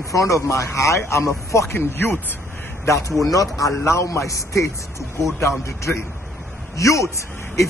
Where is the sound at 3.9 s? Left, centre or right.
Left.